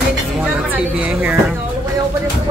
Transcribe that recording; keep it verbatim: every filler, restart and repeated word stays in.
Want a T V in here.